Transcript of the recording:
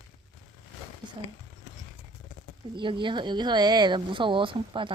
여기서 해. 여기서 해. 나 무서워, 손바닥.